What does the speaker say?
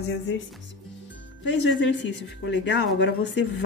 Fazer o exercício. Fez o exercício, ficou legal? Agora você